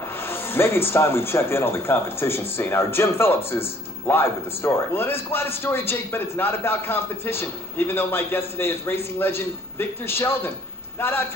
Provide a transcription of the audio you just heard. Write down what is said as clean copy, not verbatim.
Maybe it's time we checked in on the competition scene. Our Jim Phillips is live with the story. Well, it is quite a story, Jake, but it's not about competition, even though my guest today is racing legend Victor Sheldon. Not out.